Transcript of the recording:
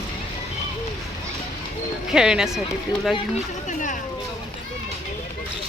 खेळण्यासाठी पिऊला घेऊन.